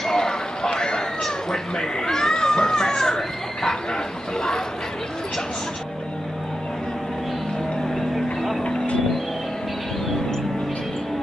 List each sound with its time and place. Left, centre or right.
0.0 s a sound: centre
1.2 s speech: centre
7.9 s vehicle: centre